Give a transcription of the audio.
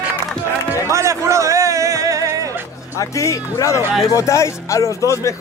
Vale, jurado, Aquí, jurado, me votáis a los dos mejores.